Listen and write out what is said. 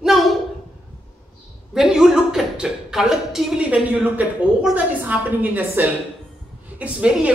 Now, when you look at, collectively, when you look at all that is happening in a cell, it's very